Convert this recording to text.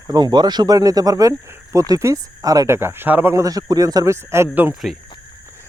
এবং বড় সুপারি নিতে পারবেন প্রতি পিস 2.5 টাকা। সারা বাংলাদেশে কুরিয়ান সার্ভিস একদম ফ্রি।